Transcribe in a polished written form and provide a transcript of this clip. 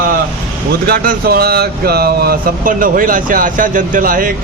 उद्घाटन सोहळा संपन्न होईल अशी आशा जनतेला आहे.